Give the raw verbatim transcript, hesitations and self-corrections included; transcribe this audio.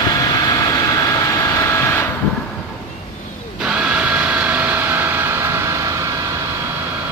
(no speech)